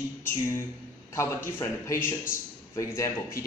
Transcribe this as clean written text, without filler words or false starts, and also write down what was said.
To cover different patients, for example,